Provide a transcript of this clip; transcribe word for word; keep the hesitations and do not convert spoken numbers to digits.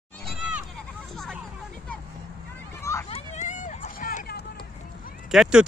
Kettő.